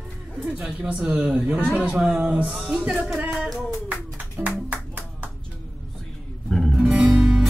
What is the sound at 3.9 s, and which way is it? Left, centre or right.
Music, right.